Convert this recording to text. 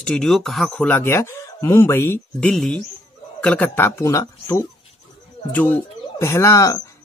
Studio कहाँ खोला गया? मुंबई, दिल्ली, कलकत्ता, पूना। तो जो पहला